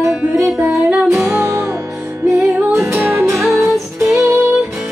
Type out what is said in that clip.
溢れたらもう目を覚まして。